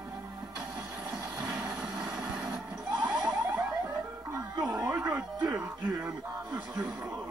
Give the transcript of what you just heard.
Oh, I got dead again. Just get